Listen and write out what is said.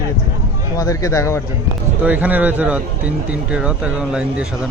তোমাদেরকে দেখাবার জন্য। তো এখানে রয়েছে রথ, তিনটে রথ একদম লাইন দিয়ে সাজানো।